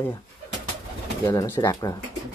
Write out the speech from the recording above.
Giờ là nó sẽ đặt rồi.